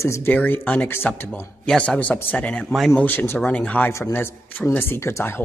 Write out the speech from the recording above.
This is very unacceptable. Yes, I was upset in it. My emotions are running high from this, from the secrets I hold.